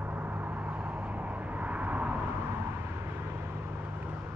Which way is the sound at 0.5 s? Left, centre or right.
Right.